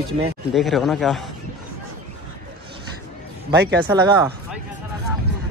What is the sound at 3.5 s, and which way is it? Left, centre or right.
Speech, right.